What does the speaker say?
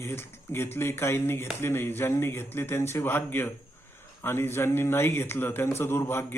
घेतले, काहींनी घेतले नाही. ज्यांनी घेतले त्यांचे भाग्य आणि ज्यांनी नाही घेतलं त्यांचं दुर्भाग्य.